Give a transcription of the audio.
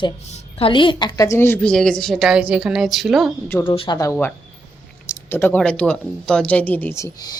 খালি একটা জিনিস ভিজে গেছে, সেটা যে এখানে ছিল জোড়ো সাদা ওয়ার, তো ওটা ঘরের দরজায় দিয়ে দিয়েছি।